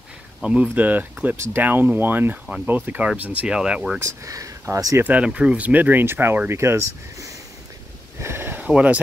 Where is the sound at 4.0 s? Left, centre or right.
Right.